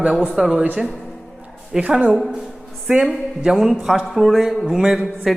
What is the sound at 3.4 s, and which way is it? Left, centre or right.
A man's voice, centre.